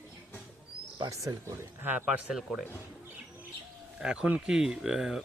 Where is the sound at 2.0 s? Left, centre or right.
Centre.